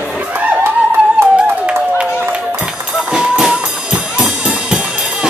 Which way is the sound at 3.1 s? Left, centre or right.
Centre.